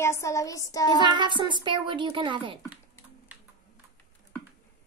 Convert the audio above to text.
Hasta la vista. If I have some spare wood, you can have it.